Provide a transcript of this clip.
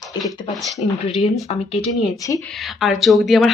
এই দেখতে পাচ্ছেন ইনগ্রিডিয়েন্টস আমি কেটে নিয়েছি, আর চোখ দিয়ে আমার।